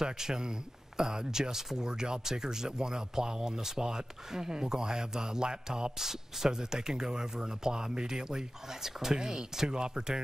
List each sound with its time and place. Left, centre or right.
0.0 s speech: right
5.9 s speech: centre